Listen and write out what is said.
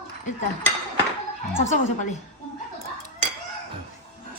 일단 잡숴보세요 빨리.